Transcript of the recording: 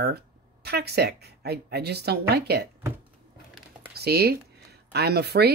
Toxic. I just don't like it. See? I'm afraid.